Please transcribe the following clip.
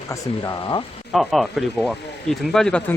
같습니다. 그리고 이 등받이 같은